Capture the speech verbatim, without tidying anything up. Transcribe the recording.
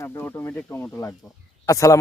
আপনার automatic tomato লাগবে। আসসালাম।